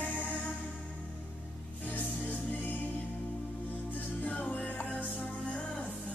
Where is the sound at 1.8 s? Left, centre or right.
Left.